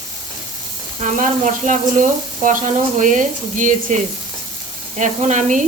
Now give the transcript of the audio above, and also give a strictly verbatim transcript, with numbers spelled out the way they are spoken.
আমার মশলাগুলো কষানো হয়ে গিয়েছে। এখন আমি।